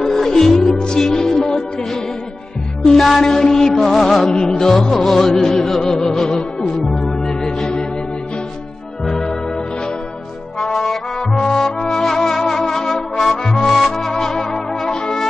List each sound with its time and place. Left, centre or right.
0.0 s music: centre
1.0 s music: centre
3.0 s music: centre
9.0 s organ: centre
10.6 s brass instrument: centre
13.7 s music: centre